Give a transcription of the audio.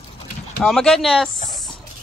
Oh my goodness.